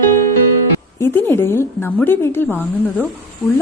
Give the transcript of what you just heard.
ഇതിനിടയിൽ നമ്മുടെ വീട്ടിൽ വാങ്ങുന്നതോ ഉള്ള